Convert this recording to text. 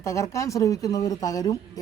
തകർക്കാൻ ശ്രമിക്കുന്നവർ തകരും.